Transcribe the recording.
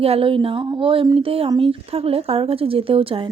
গেলই না। ও এমনিতেই আমি থাকলে কারোর কাছে যেতেও চায় না।